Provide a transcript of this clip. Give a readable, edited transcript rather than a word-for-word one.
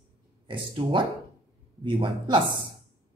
S21 V1 plus.